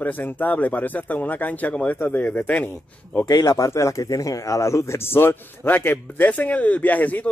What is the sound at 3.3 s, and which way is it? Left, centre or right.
Speech, left.